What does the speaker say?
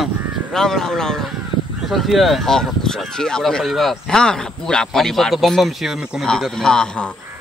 राम राम राम राम। कुशल छियै? हाँ हाँ कुशल छी। पूरा परिवार? हाँ हाँ पूरा परिवार। हम सब तऽ बम बम छियै, ओहिमे कोनो दिक्कत नहि। हाँ हाँ।